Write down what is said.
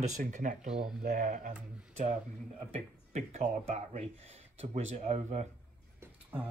Anderson connector on there, and a big, big car battery to whiz it over.